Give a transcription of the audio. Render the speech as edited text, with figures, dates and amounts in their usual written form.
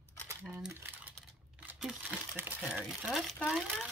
And this is the Fairy Dust diamond.